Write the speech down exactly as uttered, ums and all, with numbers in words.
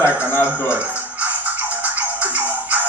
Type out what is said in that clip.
Like an adult.